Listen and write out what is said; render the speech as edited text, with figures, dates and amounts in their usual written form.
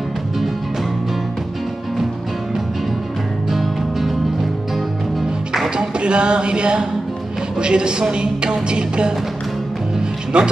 Je n'entends plus la rivière bouger de son lit quand il pleut. Je n'entends